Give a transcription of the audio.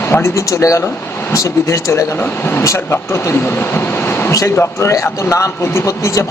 অনেকদিন চলে গেল, সে বিদেশে চলে গেল, বিশাল ডক্টর তৈরি হলো। সেই ডক্টরের এত নাম প্রতিপত্তি যে।